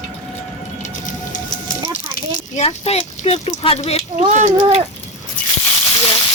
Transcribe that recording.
পেঁয়াজটা একটু একটু ফাটবে, একটু। পেঁয়াজ।